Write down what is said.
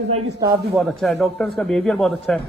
कि स्टाफ भी बहुत अच्छा है, डॉक्टर्स का बिहेवियर बहुत अच्छा है।